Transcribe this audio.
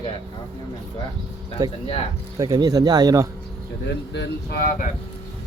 ก็เอาแนวนั้นตัวตามสัญญา แต่ก็มีสัญญาอยู่เนาะ จะเดินเดินพอกับ